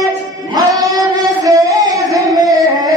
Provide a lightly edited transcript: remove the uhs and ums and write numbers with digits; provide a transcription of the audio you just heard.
मलबिसे।